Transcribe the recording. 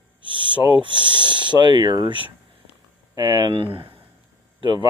Soothsayers and